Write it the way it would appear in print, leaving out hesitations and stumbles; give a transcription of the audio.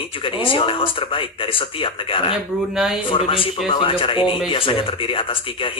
Juga diisi oleh host terbaik dari setiap negara. Brunei, Indonesia, Formasi pembawa acara Singapura, ini biasanya terdiri atas 3.